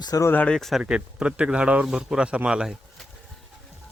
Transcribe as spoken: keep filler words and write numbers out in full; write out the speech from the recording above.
सर्व झाडं एकसारखे आहेत. प्रत्येक झाडावर भरपूर असा माल आहे.